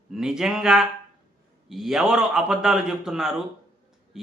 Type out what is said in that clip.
నిజంగా ఎవరు అబద్ధాలు చెప్తున్నారు?